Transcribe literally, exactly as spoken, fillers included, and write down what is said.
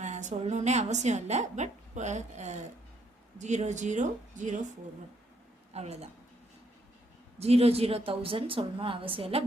சொல்லணுன்னே அவசியம் இல்லை. But zero zero zero four one, அவ்வளோதான். Zero zero thousand சொல்லணும் அவசியம் இல்லை.